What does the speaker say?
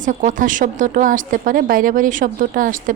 কথার শব্দটাও আসতে পারে, বাইরে বাইরে শব্দটা আসতে।